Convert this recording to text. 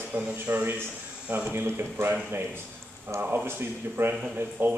Explanatorious when you look at brand names. Obviously, your brand name has always